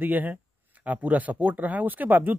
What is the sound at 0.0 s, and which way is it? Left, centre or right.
Speech, right.